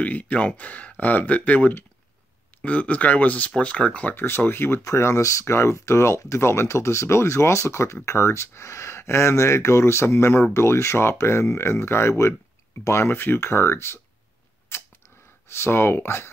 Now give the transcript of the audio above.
You know, they would. This guy was a sports card collector, so he would prey on this guy with developmental disabilities who also collected cards, and they'd go to some memorabilia shop, and the guy would buy him a few cards. So.